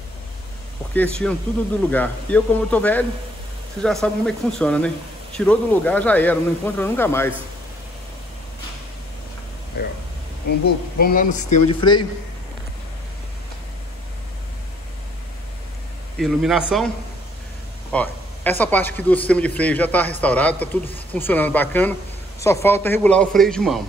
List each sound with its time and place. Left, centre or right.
0.9 s speech: centre
11.0 s speech: left
16.2 s speech: centre
17.9 s speech: centre